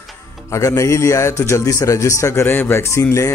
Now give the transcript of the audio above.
अगर नहीं लिया है तो जल्दी से रजिस्टर करें, वैक्सीन लें।